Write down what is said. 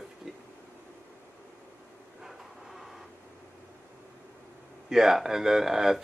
Yeah, and then at